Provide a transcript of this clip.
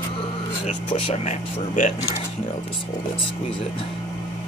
Just push on that for a bit. Here, I'll just hold it, squeeze it.